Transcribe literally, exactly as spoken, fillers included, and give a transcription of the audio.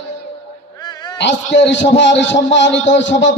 আজকের সভার সম্মানিত সভাপতি।